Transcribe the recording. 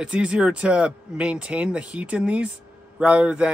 It's easier to maintain the heat in these rather than